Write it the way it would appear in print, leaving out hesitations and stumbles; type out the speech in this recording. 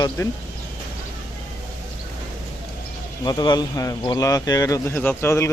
দিন গতকাল ভোলা খেয়াঘাটের উদ্দেশ্যে যাত্রা বাতিল।